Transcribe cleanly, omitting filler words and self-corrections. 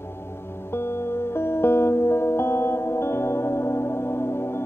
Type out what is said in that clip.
(no speech)